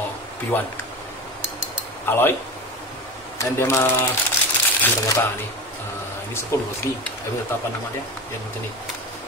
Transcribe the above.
P1 alloy. Dan dia mah ini panggil apa ni? Ini sepuluh sini. Saya pun tak tahu apa nama dia. Dia macam ni.